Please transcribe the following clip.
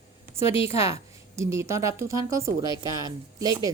สวัสดีค่ะ ยินดีต้อนรับทุกท่านเข้าสู่รายการเลขเด่น